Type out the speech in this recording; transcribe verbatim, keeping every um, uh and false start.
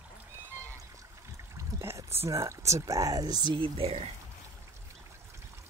That's not so bad either.